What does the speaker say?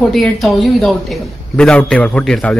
48,000 without table. Without table 48,000।